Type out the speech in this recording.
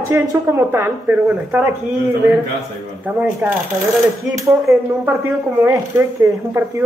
Chencho como tal, pero bueno, estar aquí, estamos en casa igual. Estamos en casa, ver al equipo en un partido como este, que es un partido.